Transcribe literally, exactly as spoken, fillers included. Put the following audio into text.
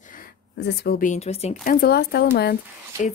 This will be interesting. And the last element, it's